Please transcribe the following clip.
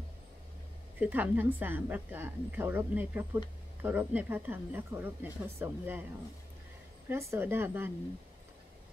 คือธรรมทั้งสามประการเคารพในพระพุทธเคารพในพระธรรมและเคารพในพระสงฆ์แล้ว พระโสดาบัน